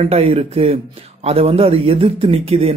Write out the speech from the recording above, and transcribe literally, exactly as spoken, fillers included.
இருக்கு, அதை வந்து அது எதிர்த்து நிக்குது.